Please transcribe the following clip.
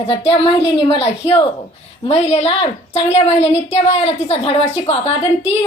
त्या महिलेने मला ह्यो महिलेला चांगल्या महिलेने त्या बायाला तिचा धडवा शिकवा, कारण ती.